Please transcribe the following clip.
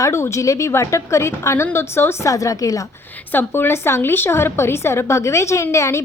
लाडू, जिलेबी वाटप करीत आनंदोत्सव साजरा केला. संपूर्ण सांगली शहर परिसर भगवे झेंडे आणि